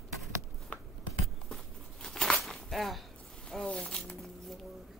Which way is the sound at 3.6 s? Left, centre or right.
Centre.